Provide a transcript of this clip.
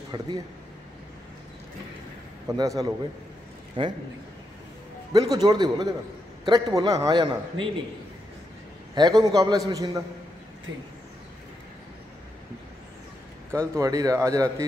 फड़दी है? 15 साल हो गए हैं। बिल्कुल जोर दी बोलो जरा, करेक्ट बोलना, हाँ या ना। नहीं नहीं। है कोई मुकाबला इस मशीन का? नहीं। कल थोड़ी अज राती।